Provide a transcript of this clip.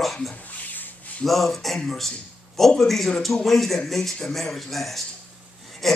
Rahmah, love and mercy. Both of these are the two wings that makes the marriage last. And